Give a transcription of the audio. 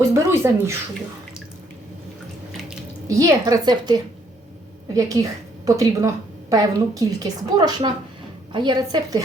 Ось беру і замішую. Є рецепти, в яких потрібно певну кількість борошна, а є рецепти,